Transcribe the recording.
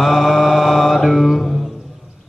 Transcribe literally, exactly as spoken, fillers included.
Sadhu.